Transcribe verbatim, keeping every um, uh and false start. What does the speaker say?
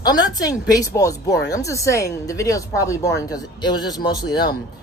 I'm not saying baseball is boring. I'm just saying the video is probably boring because it was just mostly them.